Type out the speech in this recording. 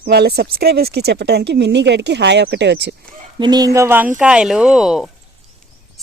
వాళ్ళ సబ్స్క్రైబర్స్కి చెప్పడానికి మిన్నీ గడికి హాయ్ ఒకటే వచ్చు. మిన్నీ, ఇంకా వంకాయలు.